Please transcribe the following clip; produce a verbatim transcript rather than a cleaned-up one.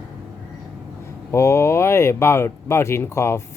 โอ้ยเบ้าเบ้าถินขอ